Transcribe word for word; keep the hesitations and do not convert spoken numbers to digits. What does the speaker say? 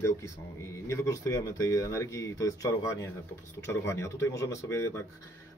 Widełki są i nie wykorzystujemy tej energii i to jest czarowanie, po prostu czarowanie. A tutaj możemy sobie jednak